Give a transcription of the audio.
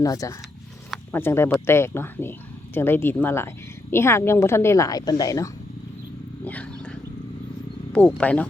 เนาะจ้ะ มันจังได้บ่แตกเนาะนี่จึงได้ดินมาหลาย นี่หากยังบ่ทันได้หลายปานใดเนาะ เนี่ย ปลูกไปเนาะ